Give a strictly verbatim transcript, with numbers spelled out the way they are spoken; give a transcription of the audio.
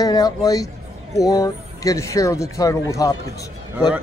It outright or get a share of the title with Hopkins. But Right.